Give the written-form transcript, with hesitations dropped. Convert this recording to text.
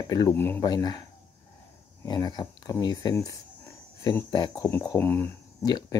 เป็นหลุมลงไปนะ เนี่ยนะครับก็มีเส้นแตกคมๆเยอะไป